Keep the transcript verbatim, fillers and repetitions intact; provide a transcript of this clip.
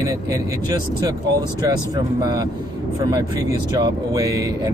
It, it, it just took all the stress from, uh, from my previous job away and.